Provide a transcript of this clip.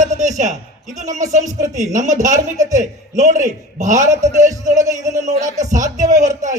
ದೇಶ ಇದು ನಮ್ಮ ಸಂಸ್ಕೃತಿ, ನಮ್ಮ ಧಾರ್ಮಿಕತೆ. ನೋಡ್ರಿ, ಭಾರತ ದೇಶದೊಳಗೆ ಇದನ್ನು ನೋಡಾಕ ಸಾಧ್ಯವೇ ಹೊರತಾಗಿ.